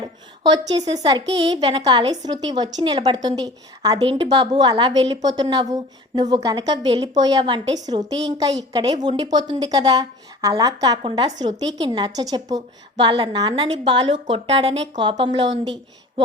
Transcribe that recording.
వచ్చేసేసరికి వెనకాలే శృతి వచ్చి నిలబడుతుంది. అదేంటి బాబు అలా వెళ్ళిపోతున్నావు? నువ్వు గనక వెళ్ళిపోయావంటే శృతి ఇంకా ఇక్కడే ఉండిపోతుంది కదా. అలా కాకుండా శృతికి నచ్చ చెప్పు. వాళ్ళ నాన్నని బాలు కొట్టాడనే కోపంలో ఉంది.